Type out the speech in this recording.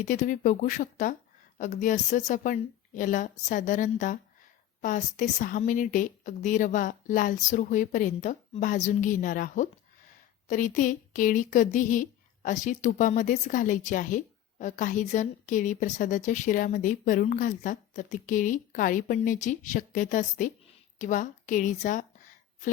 इथे तुम्ही बघू शकता, अगदी असंच आपण याला साधारणतः 5 ते 6 मिनिटे अगदी रवा लालसर होईपर्यंत भाजून घेणार आहोत. तर इथे केळी कधीही अशी तुपामध्येच घालायची आहे. काही जण केळी प्रसादाच्या शिऱ्यामध्ये भरून घालतात, तर ती केळी काळी पडण्याची शक्यता असते किंवा केळीचा.